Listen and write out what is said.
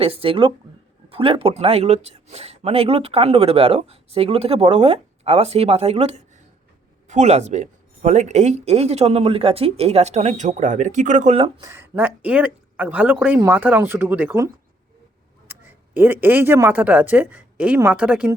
এসছে, এগুলো ফুলের পোট না, এগুলো হচ্ছে মানে এগুলো কাণ্ড বেরোবে আরও, সেইগুলো থেকে বড় হয়ে আবার সেই মাথায়গুলোতে ফুল আসবে। ফলে এই যে চন্দ্রমল্লিকা আছে, এই গাছটা অনেক ঝোঁকড়া হবে। এটা কী করে করলাম না, এর ভালো করে এই মাথার অংশটুকু দেখুন, এর এই যে মাথাটা আছে, এই মাথাটা কিন্তু।